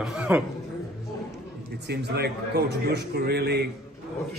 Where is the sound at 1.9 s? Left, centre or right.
Right.